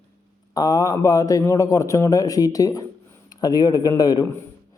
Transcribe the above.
ആ ഭാഗത്തേക്കും കൂടെ കുറച്ചും കൂടെ ഷീറ്റ് അധികം എടുക്കേണ്ടി വരും.